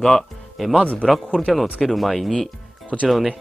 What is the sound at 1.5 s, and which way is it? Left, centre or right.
Speech, centre.